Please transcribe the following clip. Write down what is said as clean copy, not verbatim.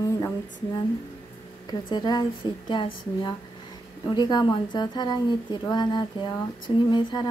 넘치는 교제를 할 수 있게 하시며 우리가 먼저 사랑의 띠로 하나 되어 주님의 사랑.